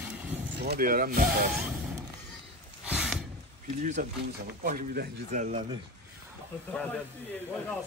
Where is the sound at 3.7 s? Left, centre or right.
Centre.